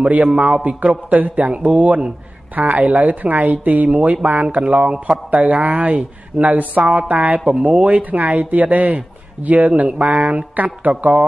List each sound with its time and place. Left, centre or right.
0.0 s a man's voice: right